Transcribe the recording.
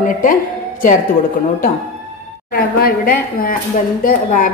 എന്നിട്ട് ചേർത്ത് കൊടുക്കണം കേട്ടോ. റവ ഇവിടെ വെന്ത്.